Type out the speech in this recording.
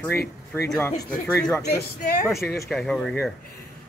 Three drunks. The three drunks. Especially this guy over here.